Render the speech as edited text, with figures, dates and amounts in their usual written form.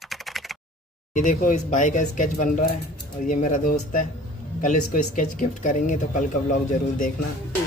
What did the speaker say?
ये देखो इस भाई का स्केच बन रहा है और ये मेरा दोस्त है। कल इसको स्केच गिफ्ट करेंगे तो कल का व्लॉग ज़रूर देखना।